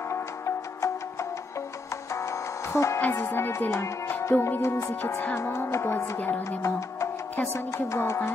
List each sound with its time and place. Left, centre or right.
0.1 s music: left
2.7 s music: left
3.0 s speech: left